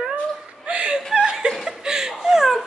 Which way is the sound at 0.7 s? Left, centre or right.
Right.